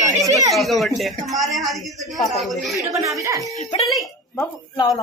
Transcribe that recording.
इस बच्ची का बर्थडे। हमारे हाथ की पापा को वीडियो बना भी रहा है बेटा। नहीं बाबू, लाओ लाओ।